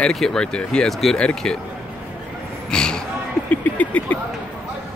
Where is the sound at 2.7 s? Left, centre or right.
Centre.